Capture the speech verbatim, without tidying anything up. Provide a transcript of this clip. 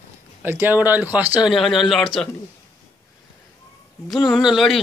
अहिले त्यहाँबाट अहिले खस्छ अनि अनि लड्छ अनि। जुन हुन्न लडी।